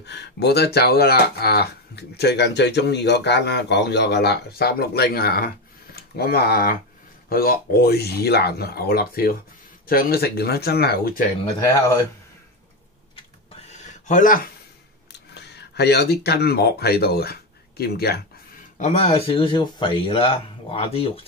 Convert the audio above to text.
冇得走噶啦啊！最近最中意嗰間啦，講咗噶啦，360啊，咁啊，佢個愛爾蘭牛肋條，上佢食完咧真係好正啊！睇下佢，佢啦係有啲筋膜喺度嘅，見唔見啊？咁啊有少少肥啦，哇！啲肉。